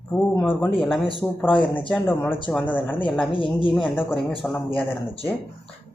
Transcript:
பூ முதற்கொண்டு எல்லாமே சூப்பராக இருந்துச்சு. அண்ட் முளைச்சி வந்ததுலேருந்து எல்லாமே எங்கேயுமே எந்த குறையுமே சொல்ல முடியாத இருந்துச்சு.